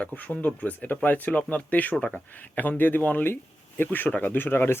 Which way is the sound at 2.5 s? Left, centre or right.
Left.